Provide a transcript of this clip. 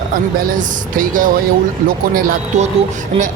Unbalance થઈ ગયો હોય એવું લોકોને લાગતું હતું અને.